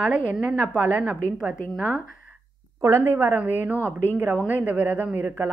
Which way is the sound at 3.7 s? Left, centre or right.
Left.